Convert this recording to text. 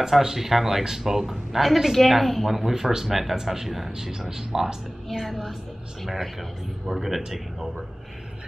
That's how she kind of like spoke. Not In the beginning. When we first met, that's how she just lost it. Yeah, I lost it. It's America, we're good at taking over.